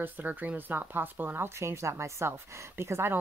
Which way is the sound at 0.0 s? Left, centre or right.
Right.